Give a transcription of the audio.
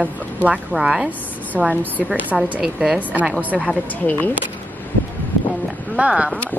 Black rice, so I'm super excited to eat this, and I also have a tea. And Mum